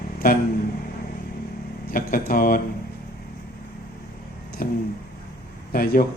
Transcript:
ท่าน จักรธร ท่าน นายก